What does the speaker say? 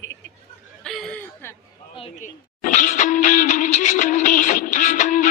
Okay. సిగ్గిస్తుంది నిన్ను చూస్తుంటే సిగ్గిస్తుంది.